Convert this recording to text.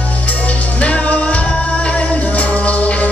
Now I know.